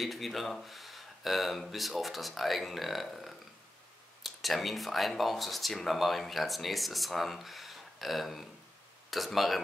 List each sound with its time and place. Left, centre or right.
0.0 s speech: centre